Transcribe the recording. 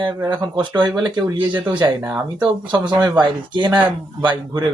এখন কষ্ট হয় বলে কেউ নিয়ে যেতেও চায় না। আমি তো সবসময় বাইরে, কে না বাইক ঘুরে।